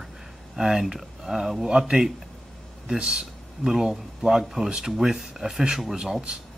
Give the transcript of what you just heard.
And we'll update this little blog post with official results.